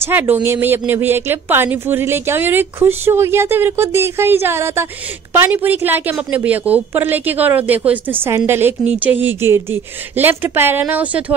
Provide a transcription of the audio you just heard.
डोंगे में ही अपने भैया के लिए पानी पूरी लेके आऊँ। और ये खुश हो गया था, मेरे को देखा ही जा रहा था। पानी पूरी खिला के हम अपने भैया को ऊपर लेके गए और देखो इसने सैंडल एक नीचे ही घेर दी, लेफ्ट पैर है ना उससे थोड़ा।